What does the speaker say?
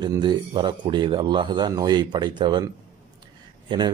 இருந்து வரக்கூடியது. அல்லாஹ் தான் நோயை படைத்தவன். எனவே.